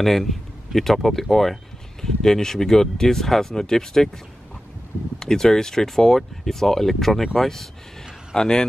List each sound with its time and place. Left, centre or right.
0.0 s speech: centre
5.2 s speech: centre
8.4 s a man's voice: centre